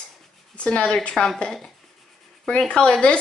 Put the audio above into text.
It's another trumpet. We're going to color this.